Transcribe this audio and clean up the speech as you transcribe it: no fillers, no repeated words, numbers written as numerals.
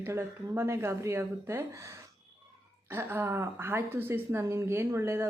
ಅಂತೇಳಿ ತುಂಬಾ ಗಾಬರಿ ಆಗುತ್ತೆ. ಆಯಿತು ಸಿಸ್, ನಾನು ನಿನ್ಗೇನು ಒಳ್ಳೇದಾಗ.